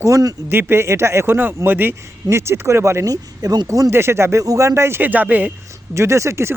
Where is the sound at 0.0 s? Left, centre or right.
Right.